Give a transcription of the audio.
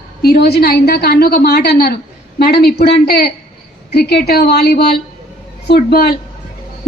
ఈ రోజున ఇందాక అన్న ఒక మాట అన్నారు, మేడం ఇప్పుడంటే cricket, volleyball, football.